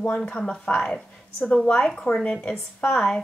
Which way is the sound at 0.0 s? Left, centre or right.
Left.